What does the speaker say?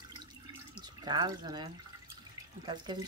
De casa, né? Em casa que a gente